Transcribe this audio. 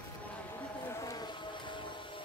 Nah, jadi saya.